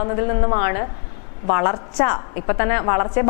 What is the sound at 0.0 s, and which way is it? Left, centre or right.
A woman's voice, left.